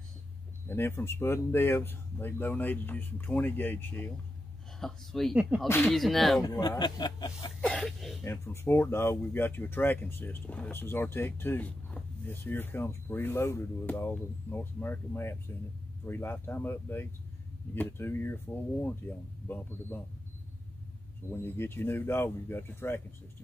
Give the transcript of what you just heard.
And then from Spud and Deb's, they donated you some 20 gauge shells. Oh, sweet. I'll be using them. And from SportDOG, we've got you a tracking system. This is our Tech 2. This here comes preloaded with all the North America maps in it. 3 lifetime updates. You get a 2-year full warranty on it, bumper to bumper. So when you get your new dog, you've got your tracking system.